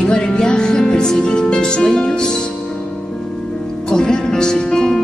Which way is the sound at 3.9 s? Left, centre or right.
Centre.